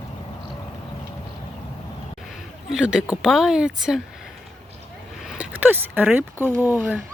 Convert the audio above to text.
Люди купаються, хтось рибку ловить.